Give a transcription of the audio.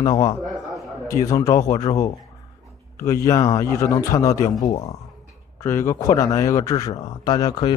的话，底层着火之后，这个烟啊一直能窜到顶部啊。这一个扩展的一个知识啊，大家可以。